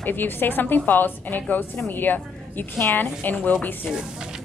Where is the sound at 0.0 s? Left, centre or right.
Left.